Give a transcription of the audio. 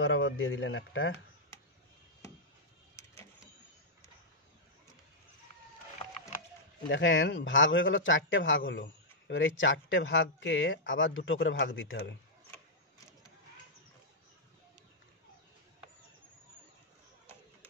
বরাবর দিয়ে দিলেন একটা। দেখেন ভাগ হয়ে গেল, চারটে ভাগ হলো। এবার এই চারটে ভাগকে আবার দুটো করে ভাগ দিতে হবে।